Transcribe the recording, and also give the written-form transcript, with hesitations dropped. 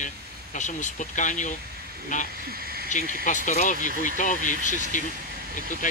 Naszemu spotkaniu, dzięki pastorowi, wójtowi, wszystkim tutaj.